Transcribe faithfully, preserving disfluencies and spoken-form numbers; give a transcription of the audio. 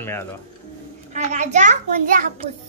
मिळालो. हा राजा म्हणजे हापूस.